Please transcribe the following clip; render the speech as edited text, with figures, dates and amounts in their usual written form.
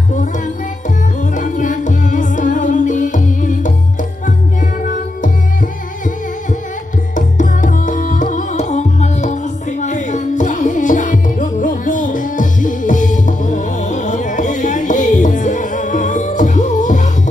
Kurang leka kandange seruni panggeronge melung melung suarane. Go, go, go.